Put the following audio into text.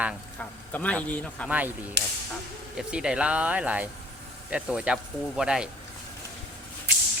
าง ครับก็มาอีดีเนาะครับ มาอีหลีครับ ครับ FC ได้หลายหลายแต่ตัวจับคู่บ่ได้